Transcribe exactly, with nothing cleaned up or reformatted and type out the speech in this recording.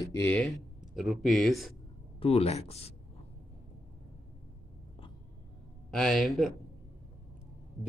A rupees two lakhs and.